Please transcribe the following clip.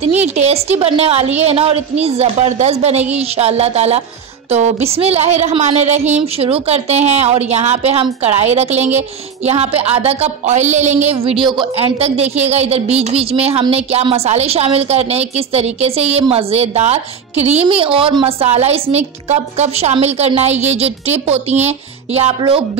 इतनी टेस्टी बनने वाली है ना और इतनी ज़बरदस्त बनेगी इंशाअल्लाह ताला। तो बिस्मिल्लाहिर्रहमानिर्रहीम शुरू करते हैं। और यहाँ पे हम कढ़ाई रख लेंगे, यहाँ पे आधा कप ऑयल ले लेंगे। वीडियो को एंड तक देखिएगा। इधर बीच बीच में हमने क्या मसाले शामिल करने हैं, किस तरीके से ये मज़ेदार क्रीमी और मसाला इसमें कब कब शामिल करना है, ये जो टिप होती हैं ये आप लोग।